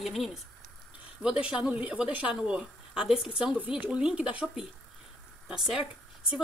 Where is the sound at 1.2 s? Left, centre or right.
Centre.